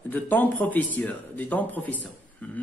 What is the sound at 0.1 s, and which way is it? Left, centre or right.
Speech, left.